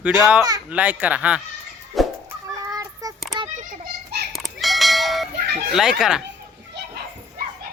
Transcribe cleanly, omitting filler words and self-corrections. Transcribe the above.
Video like करा. हां, like करा.